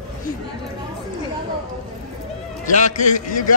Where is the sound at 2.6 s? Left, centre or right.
Centre.